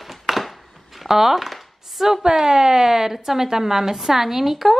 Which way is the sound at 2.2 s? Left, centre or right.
Right.